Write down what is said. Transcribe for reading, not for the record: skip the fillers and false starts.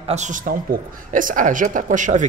Assustar um pouco. Já está com a chave.